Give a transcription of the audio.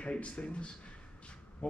Things. What